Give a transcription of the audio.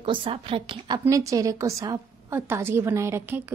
को साफ रखें, अपने चेहरे को साफ और ताजगी बनाए रखें।